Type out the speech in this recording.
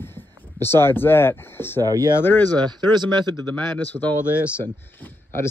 Besides that, so yeah, there is a method to the madness with all this, and I just